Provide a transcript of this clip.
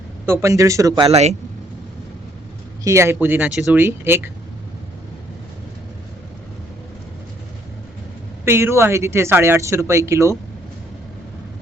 तो पण 150 रुपयाला आहे. ही आहे पुदिनाची जुळी एक. पेरू आहे तिथे 850 रुपये किलो.